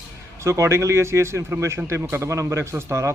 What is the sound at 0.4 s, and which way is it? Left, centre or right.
A man's voice, right.